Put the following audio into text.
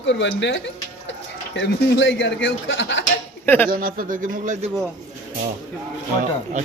করবেন না মুগলাই আর কেউ খায়। আপনাদেরকে মুগলাই দিব। হ্যাঁ।